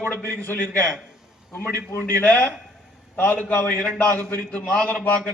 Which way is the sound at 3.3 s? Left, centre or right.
Left.